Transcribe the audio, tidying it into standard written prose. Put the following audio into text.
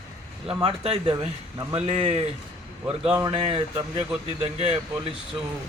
ಎಲ್ಲ ಮಾಡ್ತಾ ಇದ್ದೇವೆ. ನಮ್ಮಲ್ಲಿ ವರ್ಗಾವಣೆ ತಮಗೆ ಗೊತ್ತಿದ್ದಂಗೆ ಪೊಲೀಸು.